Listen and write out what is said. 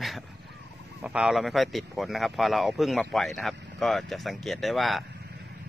มะพร้าวเราไม่ค่อยติดผลนะครับ พอเราเอาผึ้งมาปล่อยนะครับ ก็จะสังเกตได้ว่า